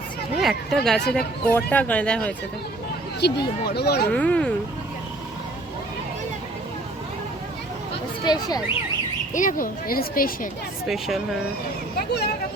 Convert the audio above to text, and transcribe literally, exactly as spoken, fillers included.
হ্যাঁ, একটা গাছে দেখ কটা গাঁদা হয়েছে দেখ। কি বড় বড়। হুম। স্পেশাল, এই দেখো, এটা স্পেশাল। স্পেশাল, হ্যাঁ।